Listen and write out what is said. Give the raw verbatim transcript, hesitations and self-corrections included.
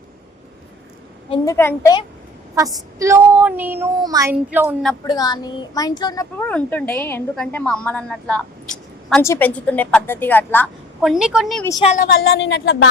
ఎందుకంటే ఫస్ట్లో నేను మా ఇంట్లో ఉన్నప్పుడు కానీ, మా ఇంట్లో ఉన్నప్పుడు కూడా ఉంటుండే, ఎందుకంటే మా అమ్మ నన్ను అట్లా మంచిగా పెంచుతుండే పద్ధతిగా. అట్లా కొన్ని కొన్ని విషయాల వల్ల నేను అట్లా.